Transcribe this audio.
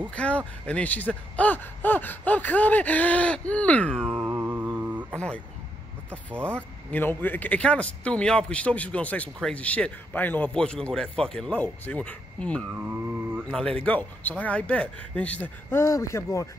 Cow? And then she said, I'm coming. I'm like, what the fuck? You know, it kind of threw me off because she told me she was going to say some crazy shit, but I didn't know her voice was going to go that fucking low. So it went, and I let it go. So I'm like, I bet. Then she said, oh, we kept going.